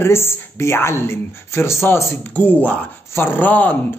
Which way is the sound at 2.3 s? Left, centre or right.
Left.